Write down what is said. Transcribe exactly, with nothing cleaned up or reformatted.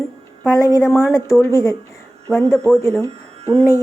பலவிதமான தோல்விகள் வந்த போதிலும் உன்னை.